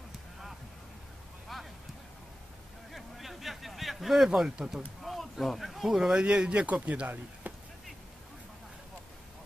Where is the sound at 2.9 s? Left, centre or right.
Centre.